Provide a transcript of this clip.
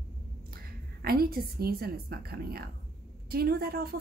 I need to sneeze and it's not coming out. Do you know that awful